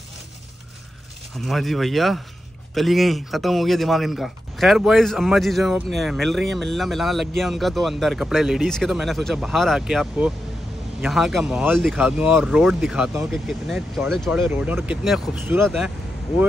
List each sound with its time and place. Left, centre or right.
1.4 s a man's voice: centre